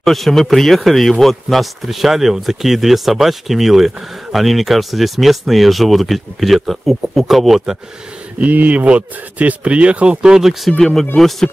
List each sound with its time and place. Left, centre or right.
0.0 s a man's voice: centre
8.4 s speech: right
10.2 s speech: centre
11.1 s a man's voice: centre